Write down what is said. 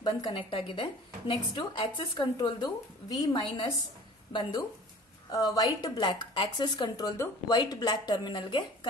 ಬಂದು ಕನೆಕ್ಟ್ ಆಗಿದೆ. Next access ಕಂಟ್ರೋಲ್ದು V minus ಬಂದು white black, access ಕಂಟ್ರೋಲ್ದು white black ಟರ್ಮಿನಲ್ಗೆ.